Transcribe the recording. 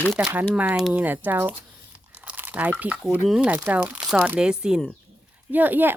ลิตภัณฑ์ใหม่นะเจ้า ลายพิกุลนะเจ้า สอดเรซิน เยอะแยะ